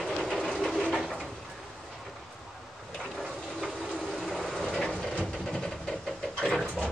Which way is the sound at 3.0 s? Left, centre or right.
Centre.